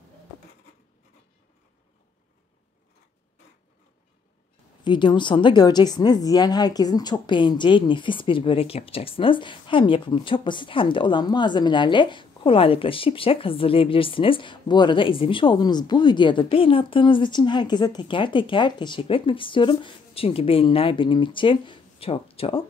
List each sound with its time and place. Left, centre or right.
4.8 s a woman's voice: centre